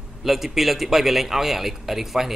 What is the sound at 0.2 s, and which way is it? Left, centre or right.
Speech, centre.